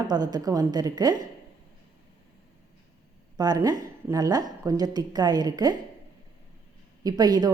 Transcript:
பதத்துக்கு வந்திருக்கு. பாருங்கள், நல்லா கொஞ்சம் திக்காக இருக்குது. இப்போ.